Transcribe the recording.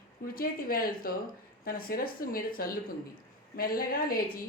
కుడిచేతి వేళ్లతో తన శిరస్సు మీద చల్లుకుంది. మెల్లగా లేచి.